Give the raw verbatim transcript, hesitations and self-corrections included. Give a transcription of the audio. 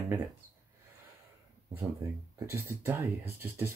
Minutes or something. But just the day has just disappeared.